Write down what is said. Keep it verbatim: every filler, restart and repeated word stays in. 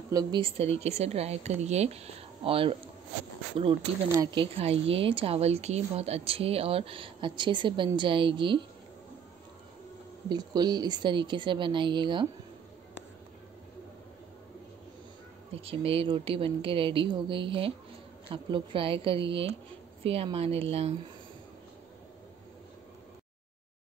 आप लोग भी इस तरीके से ट्राई करिए और रोटी बना के खाइए। चावल की बहुत अच्छे और अच्छे से बन जाएगी। बिल्कुल इस तरीके से बनाइएगा। देखिए मेरी रोटी बन के रेडी हो गई है। आप लोग ट्राई करिए। फ़ी अमानिल्लाह।